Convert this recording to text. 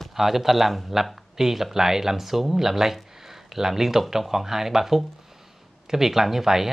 Chúng ta làm lặp đi lặp lại, làm xuống làm lên, làm liên tục trong khoảng 2 đến 3 phút. Cái việc làm như vậy.